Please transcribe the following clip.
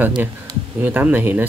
Nha. Số 8 này thì nó.